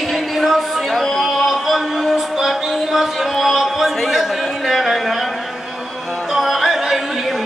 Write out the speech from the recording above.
اهدنا الصراط المستقيم، صراط الذين أنعمت عليهم.